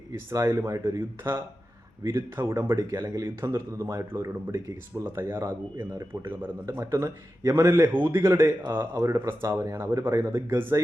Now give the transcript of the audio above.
ഇസ്രായേലുമായിട്ടൊരു യുദ്ധ വിരുദ്ധ ഉടമ്പടിക്ക് അല്ലെങ്കിൽ യുദ്ധം നിർത്തുന്നതുമായിട്ടുള്ള ഒരു ഉടമ്പടിക്ക് ഹിസ്ബുള്ള തയ്യാറാകൂ എന്ന റിപ്പോർട്ടുകൾ വരുന്നുണ്ട്. മറ്റൊന്ന് യമനിലെ ഹൂതികളുടെ അവരുടെ പ്രസ്താവനയാണ്. അവർ പറയുന്നത്